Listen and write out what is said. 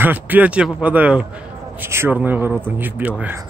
Опять я попадаю в черные ворота, не в белые.